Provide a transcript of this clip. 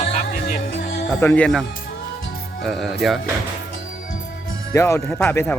ครับเย็นๆ ครับตอนเย็นเนาะ เออเดี๋ยวเอาให้พระไปถ